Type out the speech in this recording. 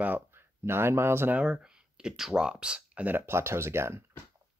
About 9 miles an hour, it drops and then it plateaus again.